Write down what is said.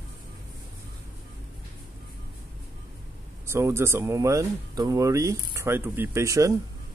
So just a moment, don't worry, try to be patient.